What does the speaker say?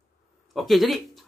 Okey, jadi.